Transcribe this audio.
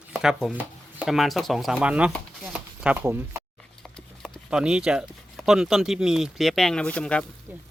ครับผมประมาณสัก2-3 วันเนาะ จ้ะ ครับผม ตอนนี้จะพ่นต้นที่มีเพลี้ยแป้งนะผู้ชมครับ จ้ะ